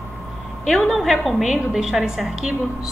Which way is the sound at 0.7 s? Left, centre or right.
Centre.